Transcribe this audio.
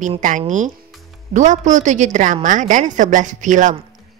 Bintangi 27 drama dan 11 film.